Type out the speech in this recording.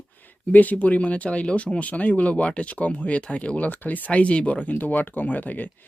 বেশি পরিমাণে চালাইলেও সমস্যা নাই, ওগুলো ওয়াটেজ কম হয়ে থাকে, ওগুলো খালি সাইজেই বড় কিন্তু ওয়াট কম হয়ে থাকে।